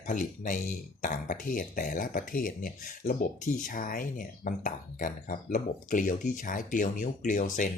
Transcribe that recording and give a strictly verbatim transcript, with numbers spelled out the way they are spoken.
ผลิตในต่างประเทศแต่ละประเทศเนี่ยระบบที่ใช้เนี่ยมันต่างกันครับ ระบบเกลียวที่ใช้เกลียวนิ้วเกลียวเซน